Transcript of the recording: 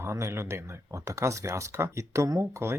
Поганою людиною. Отака зв'язка. І тому, коли